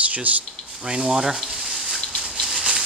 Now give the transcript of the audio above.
It's just rainwater.